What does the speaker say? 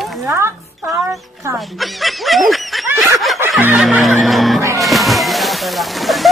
Rockstar Card.